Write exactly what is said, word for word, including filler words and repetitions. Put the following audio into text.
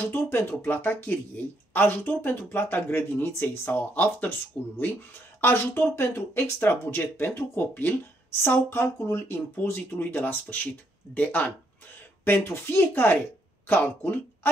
Ajutor pentru plata chiriei, ajutor pentru plata grădiniței sau a after school-ului, ajutor pentru extra buget pentru copil sau calculul impozitului de la sfârșit de an. Pentru fiecare calcul.